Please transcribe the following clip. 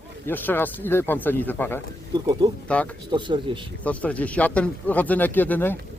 Jeszcze raz, ile pan ceni tę parę? Turkotów? Tak, 140. 140. A ten rodzynek jedyny?